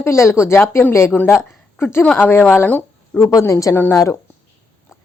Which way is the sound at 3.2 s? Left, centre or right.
Left.